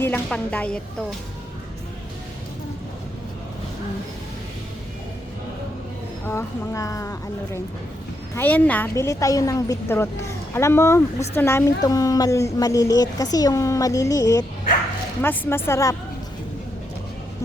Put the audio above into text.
Hindi lang pang diet to. Oh, mga ano rin. Ayan na, bili tayo ng beetroot. Alam mo, gusto namin tong maliliit kasi yung maliliit, mas masarap.